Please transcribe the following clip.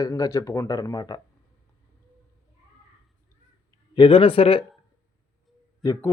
చెప్పుకుంటారనమాట. ఏదైనా సరే ఎక్కువ.